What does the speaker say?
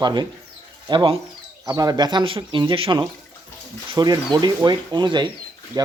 পারবেন। এবং আপনারা ব্যথানাশক ইঞ্জেকশনও শরীরের বডি ওয়েট অনুযায়ী।